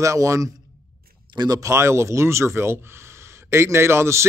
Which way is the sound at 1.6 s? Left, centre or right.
Right.